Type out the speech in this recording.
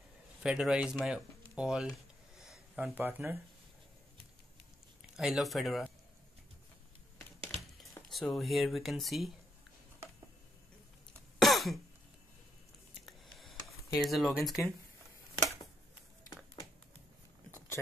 Fedora is my all-round partner. I love Fedora. So here we can see, here's the login screen.